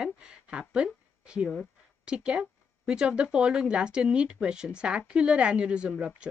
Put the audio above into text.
Happen here. Okay? Which of the following, last year NEET question, saccular aneurysm rupture.